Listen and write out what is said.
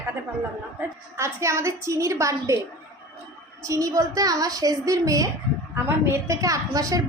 দেখাতে পারলাম না। আজকে আমাদের চিনির বার্থডে। চিনি বলতে আমার শেষদির মেয়ে, আমার মেয়ের থেকে 8 মাসের।